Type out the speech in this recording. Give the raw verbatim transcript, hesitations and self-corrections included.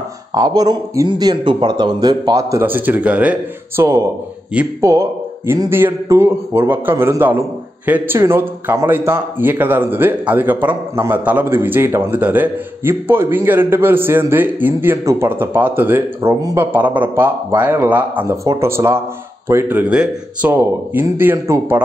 அவரும் Indian two படத்தை வந்து பார்த்து ரசிச்சிருக்காரு. ஸோ இப்போ இந்தியன் டூ ஒரு பக்கம் இருந்தாலும் ஹெச் வினோத் கமலை தான் இயக்கிறதா இருந்தது. அதுக்கப்புறம் நம்ம தளபதி விஜய்கிட்ட வந்துட்டாரு. இப்போ இவங்க ரெண்டு பேரும் சேர்ந்து இந்தியன் டூ படத்தை பார்த்தது ரொம்ப பரபரப்பாக வைரலாக அந்த ஃபோட்டோஸ்லாம் போயிட்டு இருக்குது. So Indian two படம்.